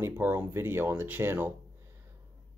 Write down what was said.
Par Ohm video on the channel.